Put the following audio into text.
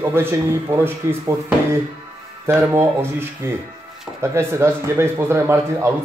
Oblečení, ponožky, spodky, termo, oříšky. Tak ať se daří, jebej, s pozdravem Martin a Lucie.